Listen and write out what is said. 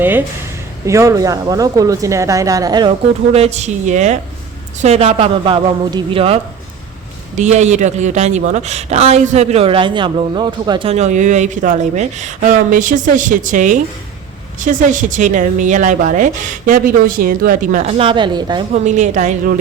ရော့လို့ရတာပေါ့နော်ကိုလိုချင်တဲ့အတိုင်းတိုင်းအဲ့တော့ကိုထိုးတဲ့ချီရဲ့ဆွဲသားပါမပါပေါ့မူတည်ပြီးတော့ဒီရဲ့အရေးအတွက်ကလေးကိုတိုင်းကြည့်ပေါ့နော်တအားကြီးဆွဲပြီးတော့တိုင်းကြမလို့နော်အထုပ်ကချောင်းချောင်းရွရွဖြစ်သွားလိမ့်မယ်အဲ့တော့မေ88ချိန်88ချိန်နဲ့မေရက်လိုက်ပါတယ်ရက်ပြီးလို့ရှိရင်သူကဒီမှာအလှဘက်လေးအတိုင်းဖုံမီလေးအတိုင်းဒီလို။